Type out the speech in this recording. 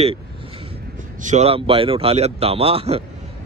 शौराम भाई ने उठा लिया दामा।